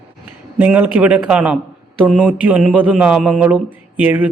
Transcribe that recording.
നിങ്ങൾക്കിവിടെ കാണാം 99 നാമങ്ങളും.